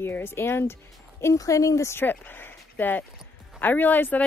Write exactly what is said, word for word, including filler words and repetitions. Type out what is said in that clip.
Years and in planning this trip that I realized that I